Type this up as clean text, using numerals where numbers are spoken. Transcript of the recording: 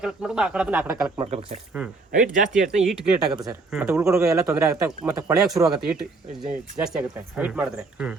Collect ಮಾಡ್ಬೇಕು, ಆ ಕಡೆ ಬಂದು ಆ ಕಡೆ ಕಲೆಕ್ಟ್ ಮಾಡ್ಕೋಬೇಕು ಸರ್. ಹೈಟ್ ಜಾಸ್ತಿ ಇರುತ್ತೆ, ಹೀಟ್ ಕ್ರಿಯೇಟ್ ಆಗುತ್ತೆ ಸರ್. ಮತ್ತೆ ಉಳ್ಕೊಡೋ ಎಲ್ಲ ತೊಂದರೆ ಆಗುತ್ತೆ, ಮತ್ತೆ ಕೊಳೆಯಕ್ಕೆ ಶುರು ಆಗುತ್ತೆ, ಹೀಟ್ ಜಾಸ್ತಿ ಆಗುತ್ತೆ ಹೈಟ್ ಮಾಡಿದ್ರೆ.